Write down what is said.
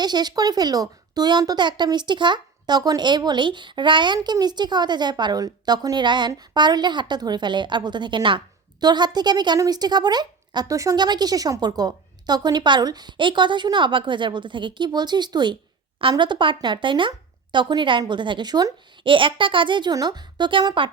শেষ করে ফেললো, তুই অন্তত একটা মিষ্টি খা। তখন এই বলেই রায়ানকে মিষ্টি খাওয়াতে যায় পারুল। তখনই রায়ান পারুলের হাতটা ধরে ফেলে আর বলতে থাকে, না, তোর হাত থেকে আমি কেন মিষ্টি খাবো রে? আর তোর সঙ্গে আমার কিসের সম্পর্ক? তখনই পারুল এই কথা শুনে অবাক হয়ে যায়, বলতে থাকে, কি বলছিস তুই? আমরা তো পার্টনার, তাই না? তখনই রায়ান বলতে থাকে, শোন, এই একটা কাজের জন্য তোকে আমার পার্টনার।